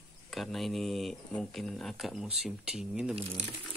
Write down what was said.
Karena ini mungkin agak musim dingin teman-teman.